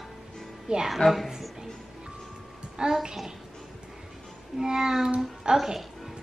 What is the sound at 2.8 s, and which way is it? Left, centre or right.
Speech, centre.